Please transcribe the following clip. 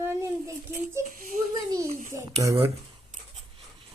Annem de gelecek, bunları yiyecek. Evet.